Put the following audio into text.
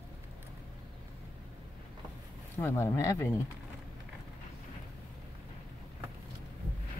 He wouldn't let him have any.